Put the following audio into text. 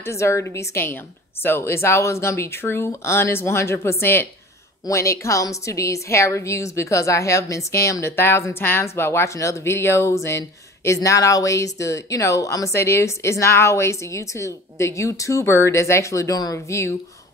Deserve to be scammed. So it's always going to be true, honest, 100% when it comes to these hair reviews, because I have been scammed 1,000 times by watching other videos, and it's not always the, you know, I'm gonna say this, it's not always the YouTuber that's actually doing a review.